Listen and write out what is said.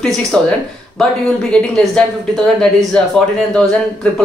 56,000, but you will be getting less than 50,000, that is 49,999.